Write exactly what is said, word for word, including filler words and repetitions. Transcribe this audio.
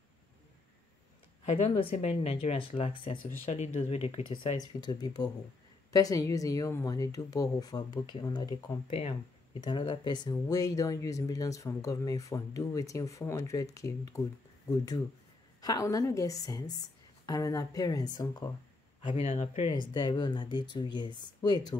I don know say many Nigerians lack sense, especially those wey dey criticize Peter Obi borehole. Person use im own money do borehole for Aboki, una dey compare am with another person wey don use millions from government fund do wetin four hundred k go go do. How una no get sense? And una parents nko? Abi na una parents die wey una dey two years? Wait o.